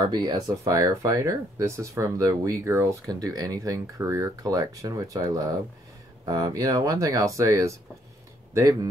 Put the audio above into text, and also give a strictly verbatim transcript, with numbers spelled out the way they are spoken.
Barbie as a firefighter. This is from the We Girls Can Do Anything Career Collection, which I love. Um, you know, one thing I'll say is they've